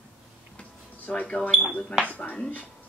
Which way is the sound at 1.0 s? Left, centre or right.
Left.